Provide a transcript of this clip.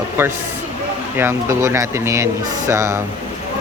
Of course, yung dugo natin na yan is